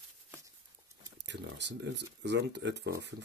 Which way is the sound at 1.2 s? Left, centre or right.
Right.